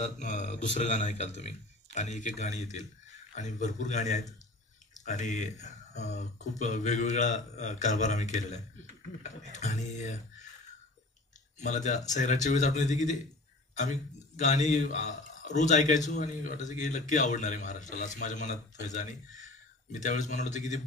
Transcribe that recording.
दुसरं गाणं ऐकाल तुम्ही आणि एक एक गाणी येतील आणि भरपूर गाणी आहेत आणि खूप वेगवेगळा कारभार आम्ही केलेला आहे. आणि मला त्या सैराटच्या वेळेस आठवण येते की ते आम्ही गाणी रोज ऐकायचो आणि वाटायचं की हे नक्की आवडणार आहे महाराष्ट्राला, असं माझ्या मनात व्हायचं. आणि मी त्यावेळेस म्हणालो होतो की ते.